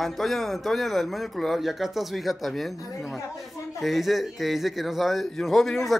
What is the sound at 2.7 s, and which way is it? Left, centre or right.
Speech, left.